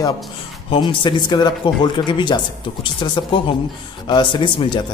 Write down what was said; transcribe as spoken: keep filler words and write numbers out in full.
आप home settings के अंदर आपको होल्ड करके भी जा सकते हो। कुछ इस तरह से आपको होम सेटिंग्स मिल जाता है।